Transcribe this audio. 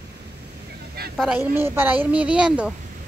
Para ir midiendo.